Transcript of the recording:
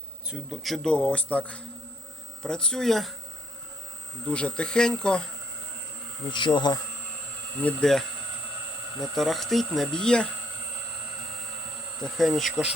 Чудово ось так працює. Дуже тихенько, нічого ніде не тарахтить, не б'є. Тихенечко.